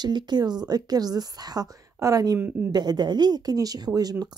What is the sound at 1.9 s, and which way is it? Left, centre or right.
Speech, right.